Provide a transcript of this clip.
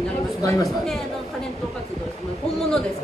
なりました。なりました。で、タレント活動して本物です。